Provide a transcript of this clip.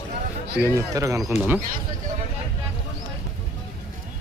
ఇదేం చెప్తారో కనుక్కుందాము.